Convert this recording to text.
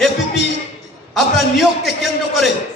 APP আপনার নিয়োগকে কেন্দ্র করে।